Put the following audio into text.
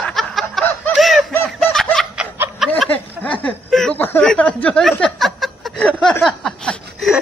Gopal.